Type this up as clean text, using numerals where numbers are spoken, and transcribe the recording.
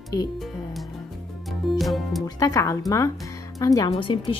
E diciamo con molta calma andiamo semplicemente.